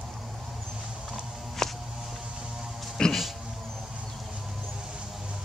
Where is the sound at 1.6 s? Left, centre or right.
Centre.